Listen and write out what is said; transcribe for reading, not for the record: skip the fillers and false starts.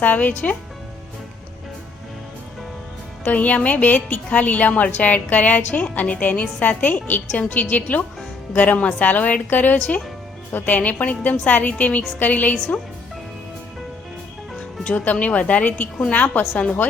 આવે છે. તો અહીંયા મેં બે તીખા લીલા મરચાં એડ કર્યા છે અને તેની સાથે 1 ચમચી જેટલો ગરમ મસાલો એડ કર્યો છે. તો તેને પણ એકદમ સારી રીતે મિક્સ કરી લઈશું. જો તમને વધારે તીખું ના પસંદ હોય.